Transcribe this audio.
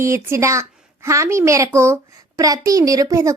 ఇచ్చిన హామీ మేరకు ప్రతి నిరుపేద.